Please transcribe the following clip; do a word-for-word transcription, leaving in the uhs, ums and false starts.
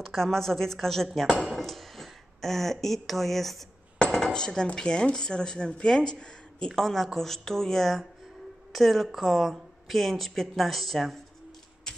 Mazowiecka Żytnia. I to jest siedem pięć, zero siedem pięć i ona kosztuje tylko pięć piętnaście.